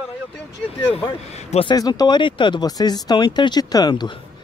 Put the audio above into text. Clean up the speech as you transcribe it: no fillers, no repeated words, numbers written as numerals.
Eu tenho o dia inteiro, vai. Vocês não estão orientando, vocês estão interditando.